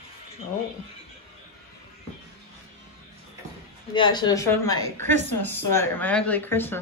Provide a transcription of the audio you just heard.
Oh. Yeah, I should have shown my Christmas sweater, my ugly Christmas.